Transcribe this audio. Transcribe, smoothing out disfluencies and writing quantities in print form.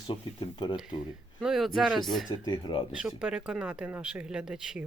Високі температури. Ну і от Більше зараз, 20 градусів. щоб переконати наших глядачів.